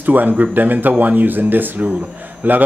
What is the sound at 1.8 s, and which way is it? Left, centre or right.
Speech, centre.